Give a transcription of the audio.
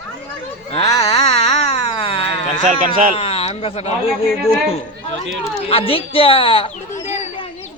Cancel, cancel. Ambassador বু বু বু। আর জিততে।